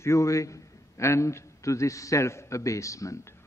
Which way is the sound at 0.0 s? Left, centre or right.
Left.